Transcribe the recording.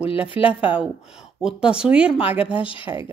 واللفلفة والتصوير ما عجبهاش حاجة.